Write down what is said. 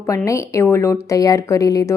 પણ નહીં એવો લોટ તૈયાર કરી લીધો.